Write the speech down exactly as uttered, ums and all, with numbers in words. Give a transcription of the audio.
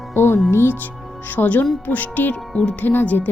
ও নীচ স্বজনপুষ্টির ঊর্ধ্বে না যেতে।